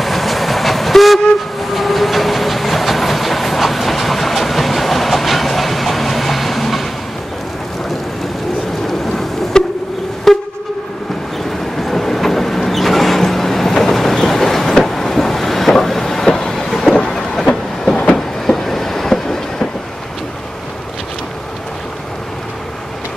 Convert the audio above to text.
(no speech)